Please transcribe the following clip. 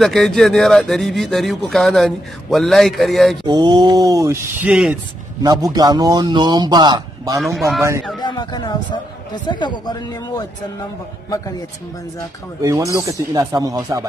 Da kai jiya ₦200, 300 ka hana ni, wallahi ƙarya yake. Oh shit, na buga no number, ba number bane. A dama kana Hausa, to sai ka ƙoƙarin nemo wancan namba, maƙaryacin banza kawai. Eh, wani lokacin ina samun Hausa a.